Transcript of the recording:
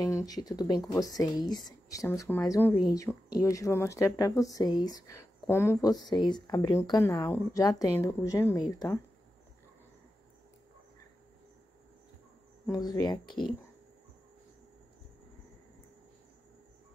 Gente, tudo bem com vocês? Estamos com mais um vídeo e hoje eu vou mostrar pra vocês como vocês abrir um canal já tendo o Gmail, tá? Vamos ver aqui.